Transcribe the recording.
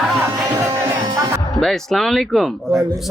ভাই আসসালামু আলাইকুম।